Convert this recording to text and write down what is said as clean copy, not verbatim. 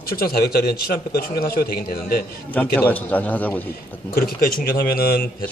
7400짜리는 7A까지 충전하셔도 되긴 되는데 1A가 안전하다고 돼 있던데. 그렇게까지 충전하면은.